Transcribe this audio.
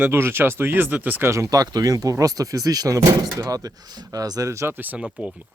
Не дуже часто їздити, скажімо так, то він просто фізично не буде встигати заряджатися на повну.